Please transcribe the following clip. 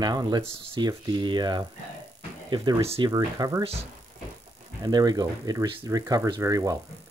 Now, and let's see if the receiver recovers. And there we go. It recovers very well.